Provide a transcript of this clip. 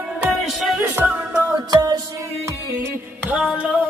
দেশের স্বর্ণ চাষি ভালো।